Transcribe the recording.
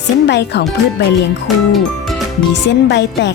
เส้นใบของพืชใบเลี้ยงคู่ มีเส้นใบแตก